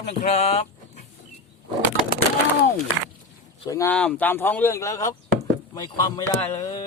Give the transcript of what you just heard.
นะครับ อ้าว สวยงามตามท้องเรื่องอีกแล้วครับ ไม่คว่ำไม่ได้เล